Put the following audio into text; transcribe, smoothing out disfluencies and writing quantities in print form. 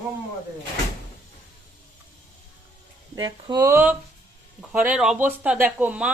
দেখো ঘরের অবস্থা দেখো, মা।